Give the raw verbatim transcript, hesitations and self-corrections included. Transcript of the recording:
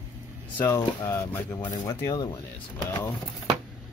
So, uh, might be wondering what the other one is. Well,